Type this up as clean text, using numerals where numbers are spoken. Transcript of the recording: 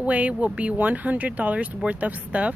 Will be $100 worth of stuff.